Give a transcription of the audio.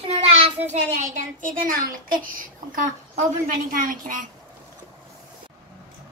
என்னோட accessory items இதை நான் உங்களுக்கு ஓப்பன் பண்ணி காமிக்கிறேன்.